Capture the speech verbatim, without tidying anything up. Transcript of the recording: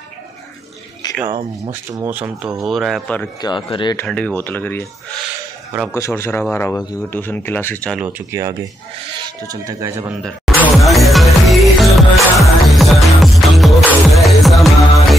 क्या मस्त मौसम तो हो रहा है, पर क्या करे ठंड भी बहुत लग रही है। और आपको शोर शराबा आ रहा होगा क्योंकि ट्यूशन क्लासेस चालू हो चुकी है आगे। तो चलते हैं गाइस अब अंदर।